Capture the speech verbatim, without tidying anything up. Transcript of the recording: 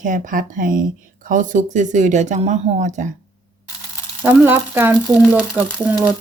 แค่ผัดให้เขาสุกซื่อๆเดี๋ยวจั่งมาห่อจ้ะ สำหรับการปรุงรสกับปรุงรส